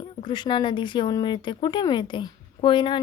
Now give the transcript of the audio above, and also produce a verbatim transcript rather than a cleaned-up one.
कृष्णा नदीस येऊन मिळते. कुठे मिळते? कोयना.